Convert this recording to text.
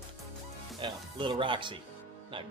Yeah, Little Roxy. Not